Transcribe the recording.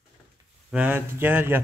Və digər.